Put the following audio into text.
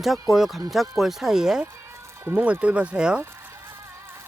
감자골 감자골 사이에 구멍을 뚫어서요.